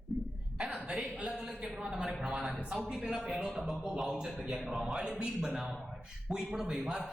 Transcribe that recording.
હે ને? દરેક અલગ અલગ ચેપ્ટરમાં તમારે ભણવાના છે. સૌથી પહેલા પહેલો તબક્કો વાઉચર તૈયાર કરવામાં આવે, એટલે બિલ બનાવવામાં આવે. કોઈ પણ વ્યવહાર.